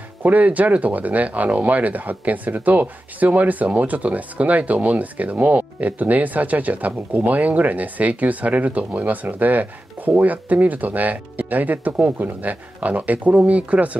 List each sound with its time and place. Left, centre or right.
0.2 s speech: right